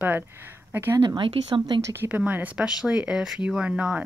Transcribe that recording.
But again, it might be something to keep in mind, especially if you are not